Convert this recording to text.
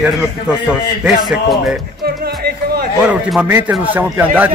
Erano piuttosto spesse come... Ora ultimamente non siamo più andati.